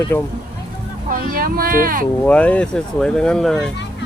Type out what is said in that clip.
ผู้ชม ของเยอะมาก สวยๆสวยๆทั้งนั้นเลย